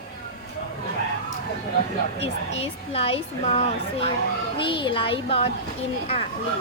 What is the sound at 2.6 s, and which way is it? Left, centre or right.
A woman's voice, left.